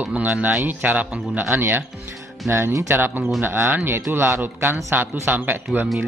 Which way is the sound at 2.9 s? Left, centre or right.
Right.